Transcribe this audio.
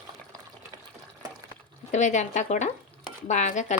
మొత్తం ఇదంతా కూడా బాగా.